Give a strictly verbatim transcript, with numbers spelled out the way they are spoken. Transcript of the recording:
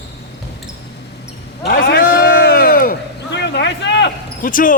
Nice! 민성이 형 nice! 구 초.